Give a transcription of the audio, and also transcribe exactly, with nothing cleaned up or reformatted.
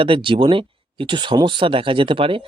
তাদের জীবনে কিছু সমস্যা দেখা যেতে পারে।